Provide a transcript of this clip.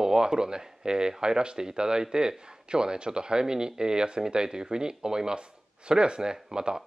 は風呂ね、入らせていただいて、今日はねちょっと早めに休みたいというふうに思います。それではですね、また。